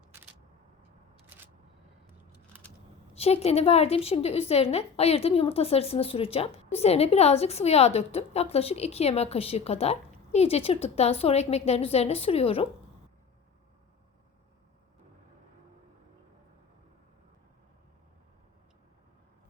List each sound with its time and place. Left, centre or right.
1.3 s single-lens reflex camera: centre
3.2 s a woman's voice: left